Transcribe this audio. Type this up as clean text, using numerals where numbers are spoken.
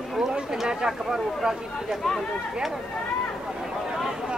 Se calhar já acabaram o prazo e filha quando eles vieram.